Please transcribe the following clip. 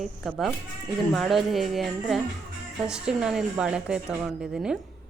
ಕಬಾಬ್. ಇದನ್ನು ಮಾಡೋದು ಹೇಗೆ ಅಂದರೆ, ಫಸ್ಟಿಗೆ ನಾನಿಲ್ಲಿ ಬಾಳೆಕಾಯಿ ತೊಗೊಂಡಿದ್ದೀನಿ.